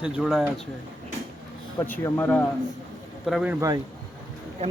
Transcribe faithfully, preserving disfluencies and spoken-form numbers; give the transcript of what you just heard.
જોડાયા છે. પછી અમારા પ્રવીણભાઈ.